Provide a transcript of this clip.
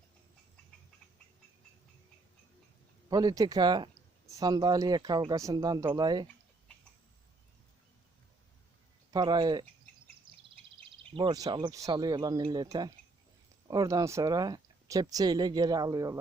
Politika sandalye kavgasından dolayı parayı borç alıp salıyorlar millete. Oradan sonra kepçeyle geri alıyorlar.